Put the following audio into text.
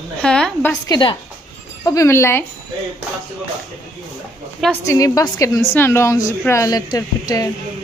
हा बास्केटआ अबेमोनलाय? प्लास्टिकनि बास्केट मोनसे दं, जिफ्रा लेथेर फेथेर।